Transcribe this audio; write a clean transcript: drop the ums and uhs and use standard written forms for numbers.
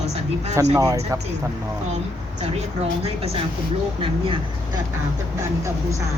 สันติภาพ ท่านนอยครับ ชายแดนชัดเจน ท่านนอย พร้อมจะเรียกร้องให้ประชาคมโลกนั้นเนี่ยกดดันกัมพูชา